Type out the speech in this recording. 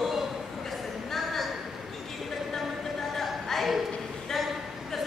Bukan senang nak gigit kita terhadap air dan bukan.